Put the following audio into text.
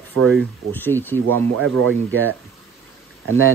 Through or CT1, whatever I can get. And then